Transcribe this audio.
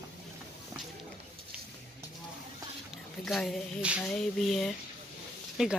यहाँ पे गाय भी है।